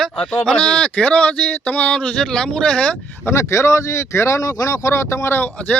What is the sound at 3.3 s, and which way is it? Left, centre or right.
Speech, left.